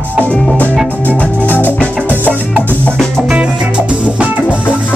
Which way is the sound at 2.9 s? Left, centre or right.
Centre.